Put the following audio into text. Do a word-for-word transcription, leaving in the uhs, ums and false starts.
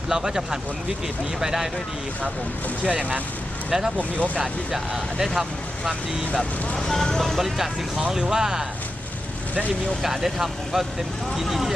เราก็จะผ่านพ้นวิกฤตนี้ไปได้ด้วยดีครับผมผมเชื่ออย่างนั้น และถ้าผมมีโอกาสที่จะเอ่อได้ทำความดีแบบ บริจาคสิ่งของหรือว่า ได้มีโอกาสได้ทำผมก็เต็มยินดีที่จะ